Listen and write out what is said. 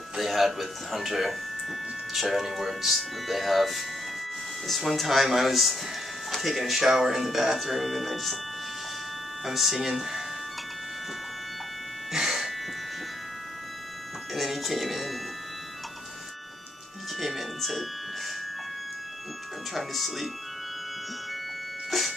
They had with Hunter. Share any words that they have. This one time I was taking a shower in the bathroom and I was singing. And then he came in and said, I'm trying to sleep.